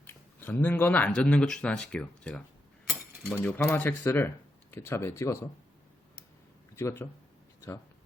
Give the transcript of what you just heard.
젓는 거는 안 젓는 거 추천하실게요. 제가 한번 요 파마첵스를 케찹에 찍어서 찍었죠? 케찹.